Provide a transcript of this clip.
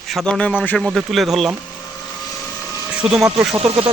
সাধারণ মানুষের মধ্যে তুলে ধরলাম। শুধুমাত্র সতর্কতা।